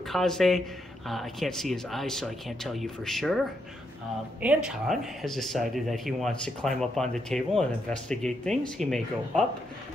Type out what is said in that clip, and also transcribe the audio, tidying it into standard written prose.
Kaze. I can't see his eyes, so I can't tell you for sure. Anton has decided that he wants to climb up on the table and investigate things. He may go up.